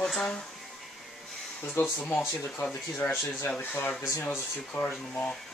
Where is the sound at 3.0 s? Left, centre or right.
Left.